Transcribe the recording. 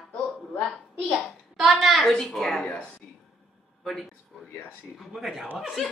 1, 2, 3. Toner. Body care. Eksfoliasi. Body. Eksfoliasi. Kok gue gak jawab sih?